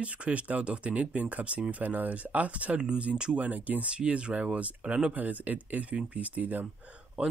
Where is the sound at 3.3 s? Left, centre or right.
Right.